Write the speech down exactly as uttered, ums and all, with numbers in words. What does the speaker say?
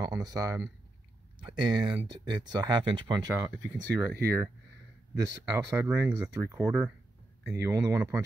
On the side, and it's a half inch punch out. If you can see right here, this outside ring is a three quarter, and you only want to punch